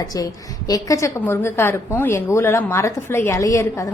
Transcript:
எக்கச்சக்க முருங்கைக்காய் இருக்கும். எங்கள் ஊர்லலாம் மரத்து ஃபுல்லாக இலையே இருக்காது.